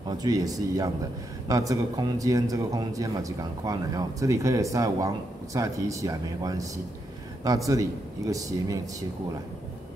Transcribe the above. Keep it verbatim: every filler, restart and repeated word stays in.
哦，就也是一样的。那这个空间，这个空间嘛，就赶快了哦。这里可以再往再提起来没关系。那这里一个斜面切过来。